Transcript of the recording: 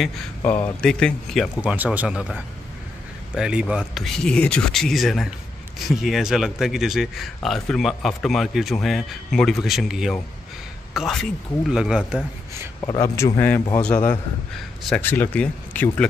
और देखते हैं कि आपको कौन सा पसंद आता है। पहली बात तो ये जो चीज़ है ना, ये ऐसा लगता है कि जैसे आज फिर आफ्टर मार्केट जो है मॉडिफिकेशन किया हो, काफ़ी कूल लग रहा था। और अब जो है बहुत ज़्यादा सेक्सी लगती है, क्यूट लगती।